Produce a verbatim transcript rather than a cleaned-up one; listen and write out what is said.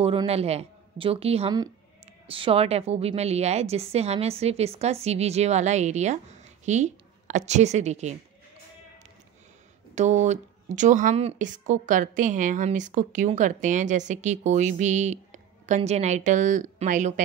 Coronal है, जो कि हम short F O B में लिया है, जिससे हमें सिर्फ इसका सी वी जे वाला एरिया ही अच्छे से दिखे। तो जो हम इसको करते हैं, हम इसको क्यों करते हैं, जैसे कि कोई भी कंजेनाइटल माइलोपैथी।